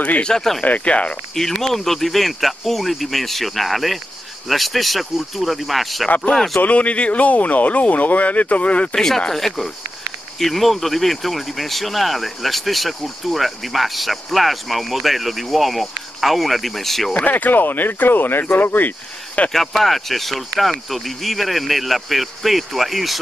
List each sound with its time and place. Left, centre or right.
0.3 s speech: centre
0.6 s speech: left
1.6 s speech: centre
6.0 s speech: left
8.9 s speech: centre
17.1 s speech: left
19.5 s speech: centre